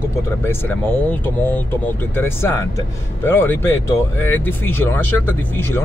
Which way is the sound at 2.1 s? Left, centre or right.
Centre.